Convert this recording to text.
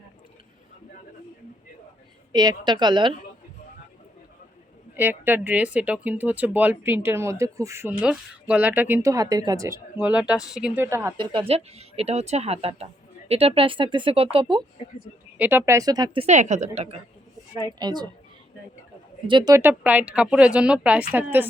এই একটা কালার, এই একটা ড্রেস, এটাও কিন্তু হচ্ছে বল প্রিন্টের মধ্যে খুব সুন্দর। গলাটা কিন্তু হাতের কাজের, গলাটা আসছে কিন্তু এটা হাতের কাজের। এটা হচ্ছে হাতাটা। এটার প্রাইস থাকতেছে কত আপু? এটা প্রাইসও থাকতেছে 1000 টাকা। এই যে, যেহেতু এটা প্রাইট কাপড়ের জন্য প্রাইস থাকতেছে।